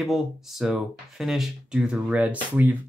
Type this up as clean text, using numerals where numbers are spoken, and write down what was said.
So finish, do the red sleeve.